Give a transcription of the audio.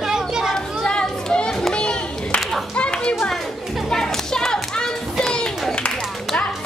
Dance with me. Everyone, let's shout and sing. That's